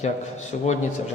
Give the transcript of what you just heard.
Як сьогодні це вже.